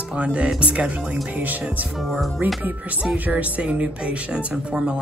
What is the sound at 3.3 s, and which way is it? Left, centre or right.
Speech, right.